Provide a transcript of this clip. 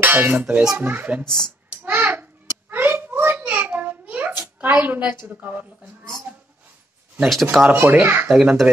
తగినంత వేసుకున్నాం ఫ్రెండ్స్. కాయలు ఉన్నాయి చూడు కవర్లో కనిపిస్తుంది. నెక్స్ట్ కారపొడి తగినంత.